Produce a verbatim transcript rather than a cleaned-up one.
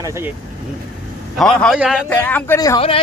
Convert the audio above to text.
Này sao gì? Hỏi hỏi ra thì ông cứ đi hỏi đây.